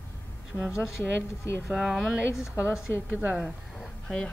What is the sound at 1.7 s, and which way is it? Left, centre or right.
Speech, centre.